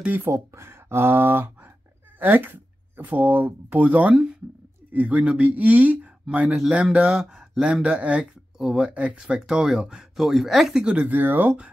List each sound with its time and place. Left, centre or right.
0.0 s speech: right
0.3 s speech: right; by 7.2 s centre
7.2 s speech: centre
7.6 s speech: centre
10.8 s speech: centre